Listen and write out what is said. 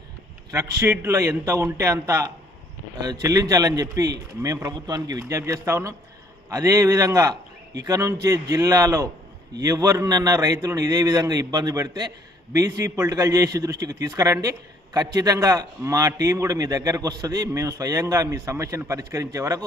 Truck షీట్లో ఎంత ఉంటే అంత చెల్లించాలని చెప్పి మేము ప్రభుత్వానికి విజ్ఞప్తి చేస్తూ ఉన్నాం. అదేవిధంగా ఇక నుంచి జిల్లాలో ఎవరినైనా రైతులను ఇదే విధంగా ఇబ్బంది పెడితే BC political JAC దృష్టికి తీసుకురండి. ఖచ్చితంగా మా టీం కూడా మీ దగ్గరకు వస్తుంది. మేము స్వయంగా మీ సమస్యను పరిష్కరించే వరకు.